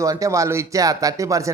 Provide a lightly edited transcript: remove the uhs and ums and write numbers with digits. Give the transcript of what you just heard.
అంటే వాళ్ళు ఇచ్చే ఆ 30%